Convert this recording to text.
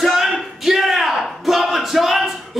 Time, get out! Papa John's?